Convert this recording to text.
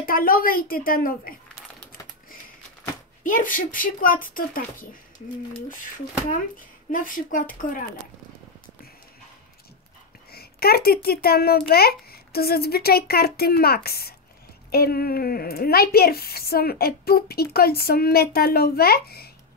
Metalowe i tytanowe. Pierwszy przykład to taki. Już szukam. Na przykład korale. Karty tytanowe to zazwyczaj karty max. Najpierw są Pup i Colt są metalowe.